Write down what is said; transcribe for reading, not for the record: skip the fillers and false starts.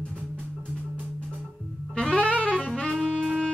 (no speech)